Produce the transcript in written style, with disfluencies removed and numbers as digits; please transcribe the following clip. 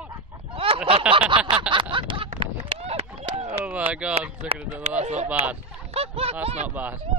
Oh my god, that's not bad. That's not bad.